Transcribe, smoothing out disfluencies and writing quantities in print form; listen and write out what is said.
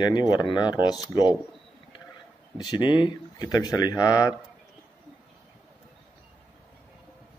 Ini warna rose gold. Di sini kita bisa lihat.